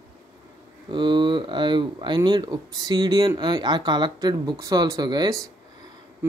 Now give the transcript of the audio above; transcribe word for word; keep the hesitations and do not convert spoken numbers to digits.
Uh, I, I need obsidian. I, I collected books also, guys.